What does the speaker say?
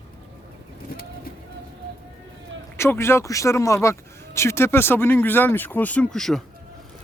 Çok güzel kuşlarım var. Bak, çift tepe sabunun güzelmiş. Kostüm kuşu.